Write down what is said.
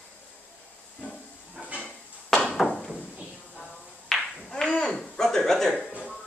Right there, right there.